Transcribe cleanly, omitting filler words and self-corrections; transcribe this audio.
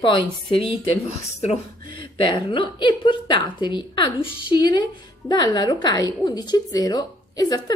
Poi inserite il vostro perno e portatevi ad uscire dalla rocaille 11-0 esattamente.